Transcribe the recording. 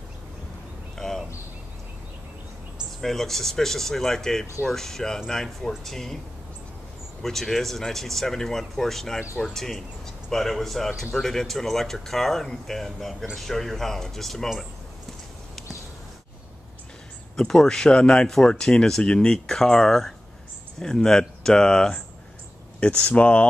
This may look suspiciously like a Porsche 914, which it is, a 1971 Porsche 914. But it was converted into an electric car, and I'm going to show you how in just a moment. The Porsche 914 is a unique car in that it's small.